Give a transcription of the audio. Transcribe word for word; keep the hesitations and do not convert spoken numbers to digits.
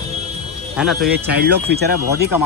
है ना। तो ये child lock feature है, बहुत ही कमाल।